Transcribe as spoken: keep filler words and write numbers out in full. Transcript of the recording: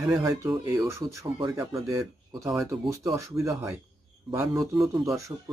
এখানে হয়তো এই ওষুধ সম্পর্কে আপনাদের কোথাও হয়তো বুঝতে অসুবিধা হয় বা নতুন নতুন দর্শক।